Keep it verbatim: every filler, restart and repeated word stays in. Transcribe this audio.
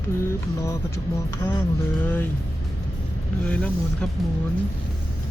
ปึ๊บรอกระจกมองข้างเลย เลยแล้วหมุนครับหมุน